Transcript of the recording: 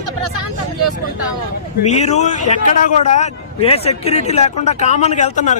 ప్రశాంతంగా చేసుకుంటాము. మీరు ఎక్కడా కూడా ఏ సెక్యూరిటీ లేకుండా కామన్ గా వెళ్తున్నారు.